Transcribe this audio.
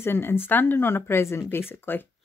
And standing on a present, basically.